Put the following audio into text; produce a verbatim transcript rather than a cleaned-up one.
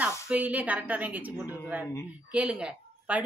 அப்பையிலே கரெக்டா தான் கெச்சு போட்டுருக்கிறாரு. கேளுங்க.